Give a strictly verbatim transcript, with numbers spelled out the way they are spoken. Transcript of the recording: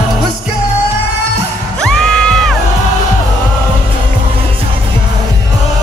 Let's go!